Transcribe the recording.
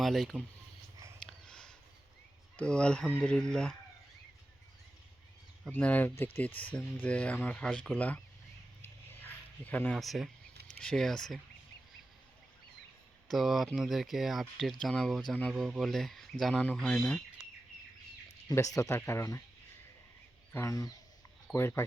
আলাইকুম। তো আলহামদুলিল্লাহ, আপনারা দেখতে পাচ্ছেন যে আমার হাঁসগুলা এখানে আছে, শুয়ে আছে। তো আপনাদেরকে আপডেট জানাবো জানাবো বলে জানানো হয় না ব্যস্ততার কারণে, কারণ কোয়েল পাখি।